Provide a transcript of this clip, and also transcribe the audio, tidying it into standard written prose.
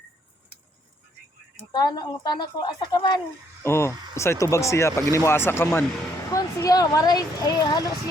Ang tana ko, asa ka man? Oh, usay tubag siya pag nimo asa ka man. Kun siya, waray ay halo siya.